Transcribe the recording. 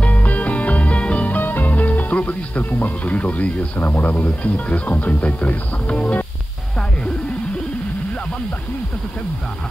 Tú lo pediste al Puma José Luis Rodríguez, enamorado de ti, 3:33. Esta es la banda 1560.